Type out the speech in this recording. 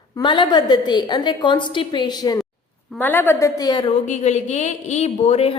ಮಲಬದ್ಧತೆ ಅಂದರೆ ಕಾನ್ಸ್ಟಿಪೇಷನ್, ಮಲಬದ್ಧತೆಯ ರೋಗಿಗಳಿಗೆ ಈ ಬೋರೆ.